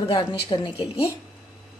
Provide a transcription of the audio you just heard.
Garnish करने के लिए।